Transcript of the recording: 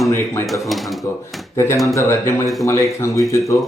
म्हणून एक माहीत असून सांगतो. त्याच्यानंतर राज्यामध्ये तुम्हाला एक सांगू इच्छितो.